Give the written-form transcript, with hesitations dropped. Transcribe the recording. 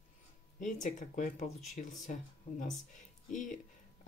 Видите, какой получился у нас. И